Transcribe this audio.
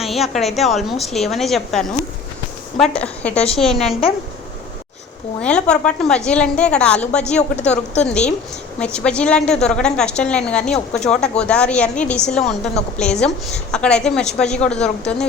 అక్కడైతే ఆల్మోస్ట్ లేవనే చెప్పాను. బట్ ఎటొచ్చి ఏంటంటే పూణేలో పొరపాటున బజ్జీలు అంటే ఇక్కడ ఆలు బజ్జీ ఒకటి దొరుకుతుంది. మిర్చి బజ్జీ లాంటివి దొరకడం కష్టం లేను, కానీ ఒక్క చోట గోదావరి అని డీసీలో ఉంటుంది ఒక ప్లేస్, అక్కడైతే మిర్చి బజ్జీ కూడా దొరుకుతుంది.